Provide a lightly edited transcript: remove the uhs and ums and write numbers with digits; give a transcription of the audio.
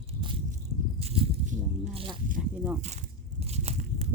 เหลืองน่ารักนะพี่น้อง